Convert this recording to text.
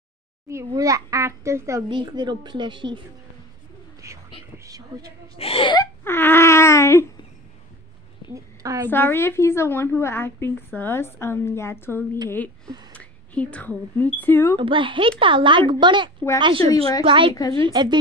We're the actors of these little plushies. Soldiers. Hi. Sorry if he's the one who acting sus. Yeah, totally hate. He told me to. But hit that like button. We're actually cousins. If